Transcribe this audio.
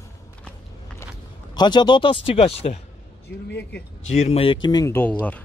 Канча деп атасыз тягачты? 22. 22 000 доллар.